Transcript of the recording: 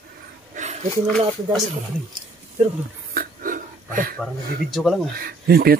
Buti na lang at nadali ko. Pero parang nagbibidyo ka lang ah. Yun.